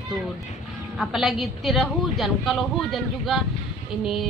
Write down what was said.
Tuh, apalagi tidak hujan. Kalau hujan juga ini.